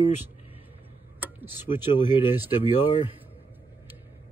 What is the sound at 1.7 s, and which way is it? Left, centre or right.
Speech, left.